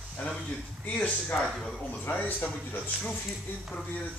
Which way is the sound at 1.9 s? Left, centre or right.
Left.